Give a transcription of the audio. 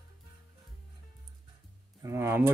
I'm